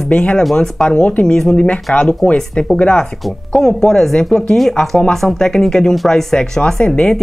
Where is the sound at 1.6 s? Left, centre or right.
Left.